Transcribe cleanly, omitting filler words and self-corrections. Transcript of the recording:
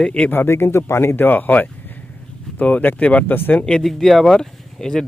এভাবে কিন্তু পানি দেওয়া হয়। তো দেখতে পারতেছেন এদিক দিয়ে আবার এই যে।